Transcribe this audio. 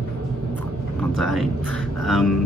I'm not dying.